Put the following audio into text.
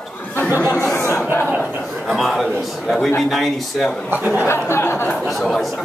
I'm out of this. We'd be 97. So I